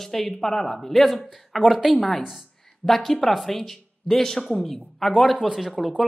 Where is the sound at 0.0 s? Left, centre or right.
Centre.